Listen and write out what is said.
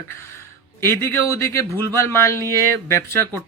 এদিকে ওদিকে ভুলভাল মাল নিয়ে ব্যবসা করতে।